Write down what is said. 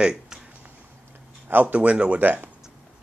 Hey, out the window with that.